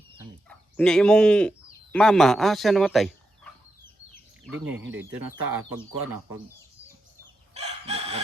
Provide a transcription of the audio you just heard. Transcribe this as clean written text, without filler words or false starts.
Ano? Nya imong mama, asa namatay? Dini, hindi dito na taas pag kuan na pag.